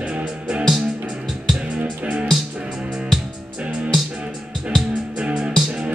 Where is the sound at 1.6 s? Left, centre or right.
Right.